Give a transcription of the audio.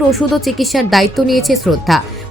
ওষুধ ও চিকিৎসার দায়িত্ব নিয়েছে শ্রদ্ধা।